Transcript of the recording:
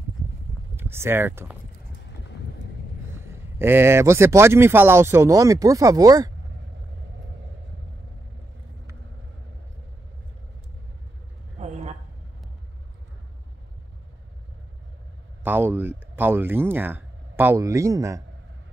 Certo. Você pode me falar o seu nome, por favor? Paulinha? Paulina?